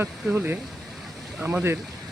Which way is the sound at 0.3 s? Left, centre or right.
Right.